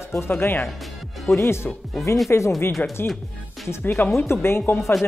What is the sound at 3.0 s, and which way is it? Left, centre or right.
Speech, left.